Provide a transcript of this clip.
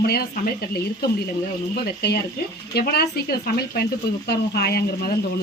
ரொம்ப நேரம் சமையல் கட்டில் இருக்க முடியலங்க, ரொம்ப வெக்கையாக இருக்குது. எப்படா சீக்கிரம் சமையல் பண்ணிட்டு போய் உட்காருவோம் ஹாயாங்கிற மாதிரி தான் தோணுது.